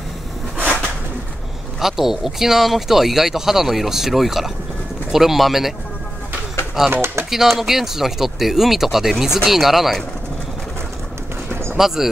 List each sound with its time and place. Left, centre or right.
1.8 s speech: centre
6.9 s speech: right
7.2 s speech: centre
11.7 s speech: centre